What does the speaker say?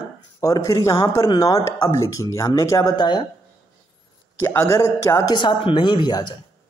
और फिर यहाँ पर नॉट अब लिखेंगे। हमने क्या बताया कि अगर क्या के साथ नहीं भी आ जाए।